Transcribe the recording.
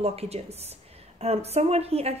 Blockages. Someone here, I